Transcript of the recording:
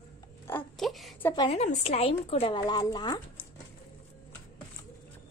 Okay, so இப்போ வந்து நம்ம ஸ்லைம் கூட விளாட்லாம்.